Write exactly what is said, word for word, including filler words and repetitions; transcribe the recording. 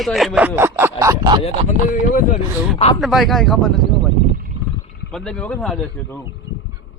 તો એ બધું. આજે તો પંદરમી ઓગસ્ટ હતો હું. આપને ભાઈ કાંઈ ખબર નથી હો ભાઈ. પંદરમી ઓગસ્ટ આદેશ છે તો હું.